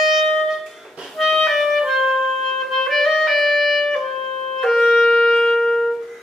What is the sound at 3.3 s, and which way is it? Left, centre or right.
Music, centre.